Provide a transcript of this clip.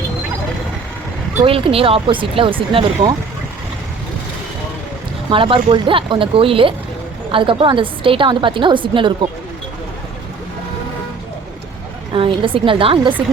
கோயிலுக்கு நேர் ஆப்போசிட்டில் ஒரு சிக்னல் இருக்கும். மலபார் கோல்டு அந்த கோயில், அதுக்கப்புறம் அந்த ஸ்ட்ரெயிட்டாக வந்து பார்த்திங்கன்னா ஒரு சிக்னல் இருக்கும். இந்த சிக்னல் தான். இந்த சிக்னல்.